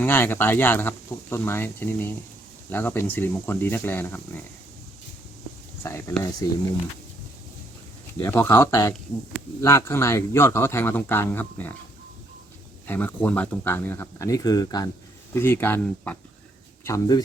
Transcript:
ง่ายกับตายยากนะครับทุกต้นไม้ชนิดนี้ แล้วก็เป็นสิริมงคลดีนักแลนะครับเนี่ย ใส่ไปเลยสี่มุม เดี๋ยวพอเขาแตก รากข้างในยอดเขาก็แทงมาตรงกลางครับเนี่ย แทงมาโคนใบตรงกลางนี่นะครับ อันนี้คือการวิธีการปัก ชำด้วย